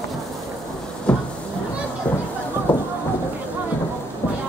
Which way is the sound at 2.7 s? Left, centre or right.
Left.